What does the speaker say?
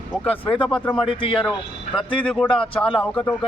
ఒక శ్వేతపత్రం అడిగి తీయరు. ప్రతిదీ కూడా చాలా అవకతవకలు.